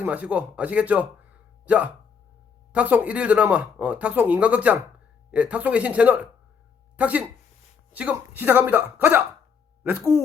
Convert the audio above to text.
마시고 아시겠죠? 자, 탁송 1일 드라마, 탁송 인간극장, 예, 탁송의 신 채널 탁신 지금 시작합니다. 가자! Let's go!